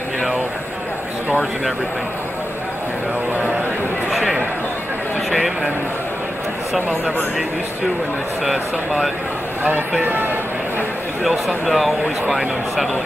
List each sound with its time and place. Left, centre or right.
4.1 s a sound: centre
5.3 s speech: centre
8.5 s speech: centre
9.6 s speech: right
11.2 s speech: centre